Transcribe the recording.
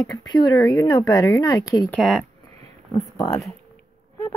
Computer, you know better. You're not a kitty cat. Let's bother.